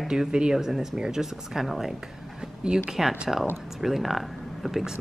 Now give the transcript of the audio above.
Do videos in this mirror. It just looks kind of like, you can't tell. It's really not a big